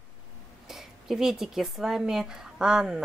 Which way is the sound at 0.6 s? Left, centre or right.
Centre.